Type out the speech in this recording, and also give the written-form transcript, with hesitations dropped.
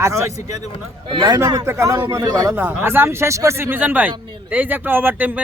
নাই মামুতে কালাম মানে ভালো না। আচ্ছা, আমি শেষ করছি মিজান ভাই। এই যে একটা ওভার টাইম।